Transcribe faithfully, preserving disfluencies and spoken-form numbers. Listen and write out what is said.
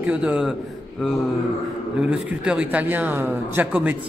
De, euh, le, le sculpteur italien Giacometti.